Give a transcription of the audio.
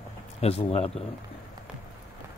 Has allowed to.